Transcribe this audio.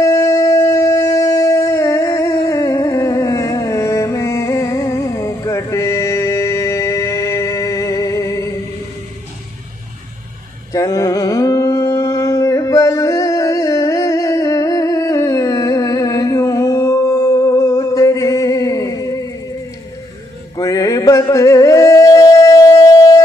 में कटे। चंद पल यूं तेरी कुर्बत।